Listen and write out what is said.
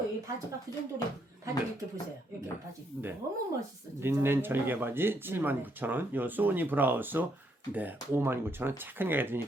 이 바지가 그 정도로 바지 이렇게 보세요. 이렇게 바지. 너무 멋있어. 진짜. 린넨 절개 바지 79,000원. 요 소니 브라우스 네, 59,000원 착한 가격에.